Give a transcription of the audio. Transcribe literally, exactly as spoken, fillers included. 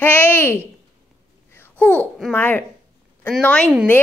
Hey! Who my annoying neighbor.